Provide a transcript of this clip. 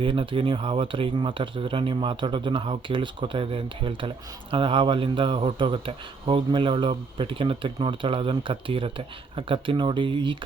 ಏನತ್ತಿಗೆ ನೀವು ಹಾವು ಹತ್ರ ಹಿಂಗೆ ಮಾತಾಡ್ತಿದ್ದೀರ, ನೀವು ಮಾತಾಡೋದನ್ನು ಹಾವು ಕೇಳಿಸ್ಕೊತಾ ಇದೆ ಅಂತ ಹೇಳ್ತಾಳೆ. ಅದು ಹಾವು ಅಲ್ಲಿಂದ ಹೊರಟೋಗುತ್ತೆ. ಹೋದ್ಮೇಲೆ ಅವಳು ಪೆಟ್ಟಿಗೆನ ತೆಗ್ದು ನೋಡ್ತಾಳೆ, ಅದೊಂದು ಕತ್ತಿ ಇರುತ್ತೆ. ಆ ಕತ್ತಿ ನೋಡಿ ಈ.